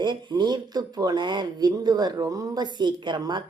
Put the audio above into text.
நீர்த்து போன விந்துவை ரொம்ப சீக்கிரமா